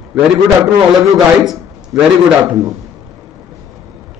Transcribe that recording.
Very good afternoon all of you guys, very good afternoon.